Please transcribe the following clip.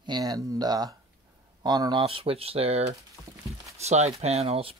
And on and off switch there, side panels.